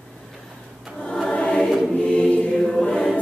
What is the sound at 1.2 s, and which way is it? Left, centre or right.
Choir, left.